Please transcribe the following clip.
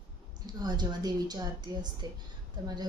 जेव्हा देवीची आरती असते तर माझ्या.